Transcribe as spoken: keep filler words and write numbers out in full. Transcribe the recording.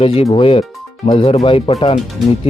Bhoyar, मझरबाई Pathan, Nitin.